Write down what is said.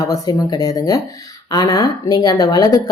அவசியமும் கிடையாதுங்க. ஆனால் நீங்கள் அந்த வலது